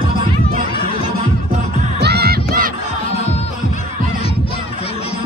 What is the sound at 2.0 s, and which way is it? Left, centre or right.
Music, right.